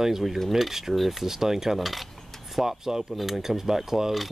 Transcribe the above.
Things with your mixture, if this thing kind of flops open and then comes back closed.